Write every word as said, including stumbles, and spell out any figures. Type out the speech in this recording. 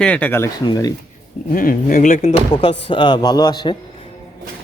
একটা কালেকশন গাড়ি। হুম, এগুলো কিন্তু ফোকাস ভালো আসে।